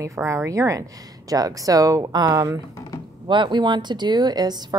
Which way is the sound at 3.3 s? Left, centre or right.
Right.